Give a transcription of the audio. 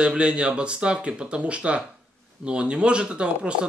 Заявление об отставке, потому что, ну, он не может этого просто.